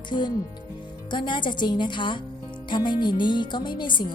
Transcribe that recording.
ขึ้น ก็น่าจะจริงนะคะ ถ้าไม่มีหนี้ก็ไม่มีสิ่ง